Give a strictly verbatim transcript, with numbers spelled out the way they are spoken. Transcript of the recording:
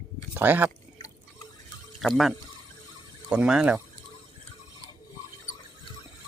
ถอยครับ กลับบ้าน ฝนมาแล้ว